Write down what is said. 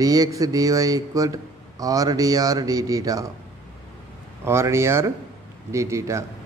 Dx dy equal to r dr d theta, r dr d theta.